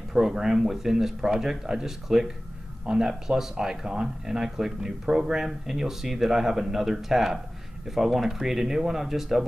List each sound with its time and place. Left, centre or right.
0.1 s speech: centre